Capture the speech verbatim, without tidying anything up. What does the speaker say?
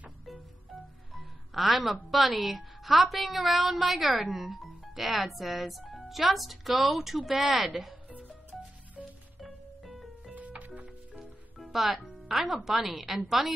I'm a bunny hopping around my garden. Dad says, just go to bed. But I'm a bunny, and bunnies